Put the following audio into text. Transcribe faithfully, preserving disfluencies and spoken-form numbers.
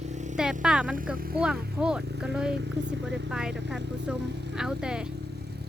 แต่ป่ามันก็กว้างโพดก็เลยคือสิบ่ได้ไปดอกท่านผู้ชมเอาแต่